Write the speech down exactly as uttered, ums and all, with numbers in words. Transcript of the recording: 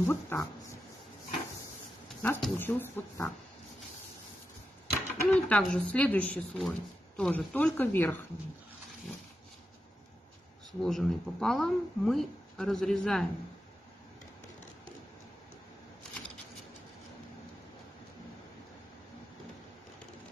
Вот так. У нас получилось вот так. Ну и также следующий слой тоже, только верхний. Вот. Сложенный пополам мы разрезаем.